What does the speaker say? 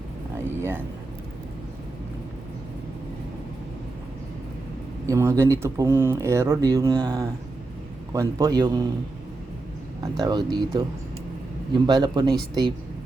Ayan. Yung mga ganito pong error, yung kuwan po, yung ang tawag dito, yung bala po ng stay.